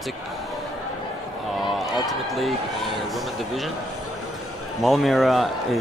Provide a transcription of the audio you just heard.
Ultimate League in Women Division. Valmiera